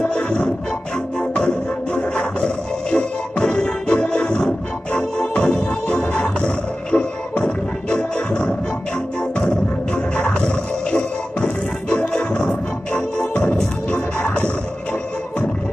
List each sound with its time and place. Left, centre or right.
0.0 s music: centre
13.9 s music: left